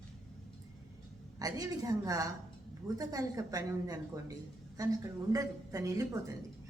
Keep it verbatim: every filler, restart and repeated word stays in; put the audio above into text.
అదేవిధంగా భూతకాలిక పని ఉందనుకోండి, తను అక్కడ ఉండదు, తను వెళ్ళిపోతుంది.